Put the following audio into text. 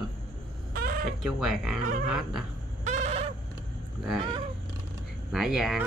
Các chú quẹt ăn không hết đâu. Đây, nãy giờ ăn.